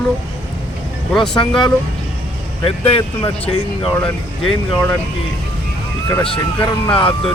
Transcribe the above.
కుల సంఘాలు పెద్ద ఎత్తున జైన్ కావడానికి ఇక్కడ శంకరన్న ఆధ్వర్యంలో.